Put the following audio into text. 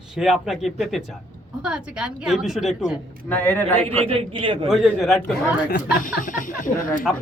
সে আপনাকে পেতে চায়। ও আচ্ছা, গান গেয়ে আমাকে এই বিষয়টা একটু পেতে চায়। না, এটা রাইট। ক্লিয়ার। ওই যে রাইট কথা।